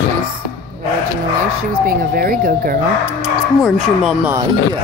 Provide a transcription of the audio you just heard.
Originally, she was being a very good girl. Weren't you, Mama? Yeah.